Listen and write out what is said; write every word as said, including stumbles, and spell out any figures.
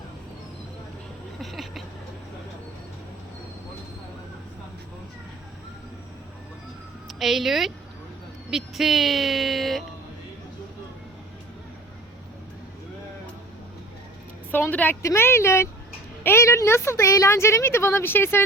Eylül. Bitti. Son durak değil mi Eylül? Eylül nasıldı? Eğlenceli miydi? Bana bir şey söyle.